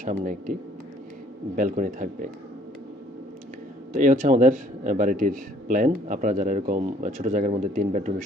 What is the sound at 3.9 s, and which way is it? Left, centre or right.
A man's voice, right.